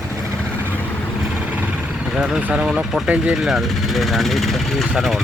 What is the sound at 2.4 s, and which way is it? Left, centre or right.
Speech, right.